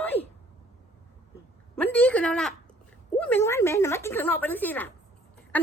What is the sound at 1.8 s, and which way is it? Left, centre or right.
Speech, centre.